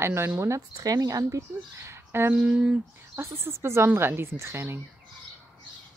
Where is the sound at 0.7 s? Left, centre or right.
Right.